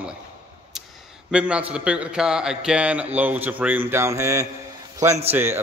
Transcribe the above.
Moving around to the boot of the car, again, loads of room down here. Plenty of